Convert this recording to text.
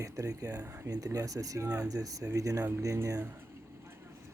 Электрика, ventilyatsiya, signalizatsiya, видеонаблюдение.